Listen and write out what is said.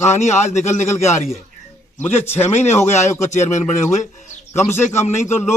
कहानी आज निकल निकल के आ रही है। मुझे 6 महीने हो गए आयोग का चेयरमैन बने हुए, कम से कम नहीं तो लोग।